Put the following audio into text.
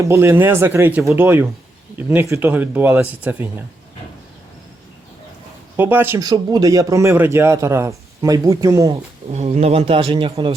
Були не закриті водою, і в них від того відбувалася ця фігня. Побачимо, що буде. Я промив радіатора. В майбутньому в навантаженнях воно.